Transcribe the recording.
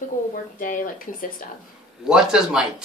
Typical work day consist of? What does my